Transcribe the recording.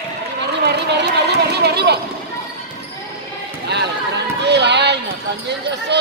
Arriba, arriba, arriba, arriba, arriba, arriba, arriba. Vale, tranquil·la, Aina, pendent ja.